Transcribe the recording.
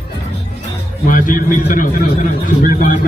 माझे मित्र सुभेदार.